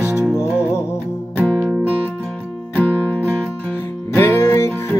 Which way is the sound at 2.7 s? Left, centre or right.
Left.